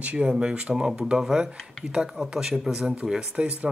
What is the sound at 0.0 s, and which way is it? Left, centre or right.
Speech, right.